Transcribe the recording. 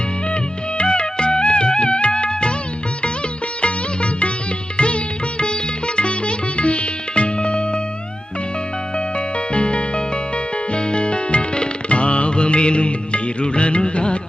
பாவமெனும் இருளணுகா.